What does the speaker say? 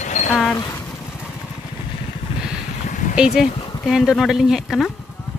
ᱟᱨ ᱮᱭ ᱡᱮ ᱛᱮᱦᱮᱧ ᱫᱚ ᱱᱚᱰᱮ ᱞᱤᱧ ᱦᱮᱡ ᱠᱟᱱᱟ᱾